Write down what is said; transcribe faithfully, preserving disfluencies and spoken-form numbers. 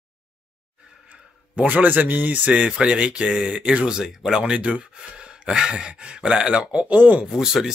Bonjour les amis, c'est Frédéric et, et José. Voilà, on est deux. Voilà, alors on, on vous sollicite.